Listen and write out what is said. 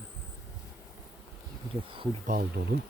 Bu da full bal dolu.